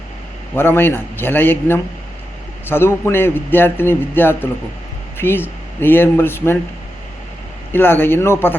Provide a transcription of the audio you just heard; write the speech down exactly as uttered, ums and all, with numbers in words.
వరమైన జలయజ్ఞం, చదువుకునే విద్యార్థిని విద్యార్థులకు ఫీజు రియంబర్స్మెంట్, ఇలాగ ఎన్నో పథకాలు.